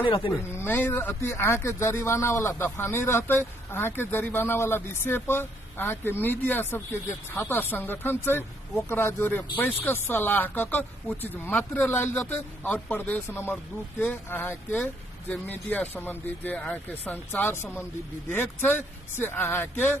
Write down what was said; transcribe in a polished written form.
नहीं अथी अहाँके जरिमाना वाला दफा नहीं रहतै। अहाँके जरिमाना वाला विषय पर अहाँके मीडिया सबके जे छाता संगठन छै ओकरा जोरे बैस कऽ सलाह कऽ कऽ ओ चीज मात्रे लायल जेतै। और प्रदेश नंबर 2 के अहाँके जे मीडिया संबंधी जे अहाँके संचार संबंधी विधेयक छै से अहाँके।